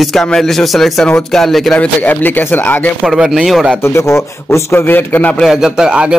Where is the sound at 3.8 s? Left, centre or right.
Left.